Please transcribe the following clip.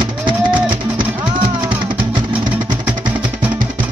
(no speech)